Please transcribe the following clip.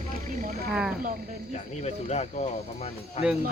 ค่ะ จากนี่ไปสุราษฎร์ก็ประมาณ1,000 หนึ่ง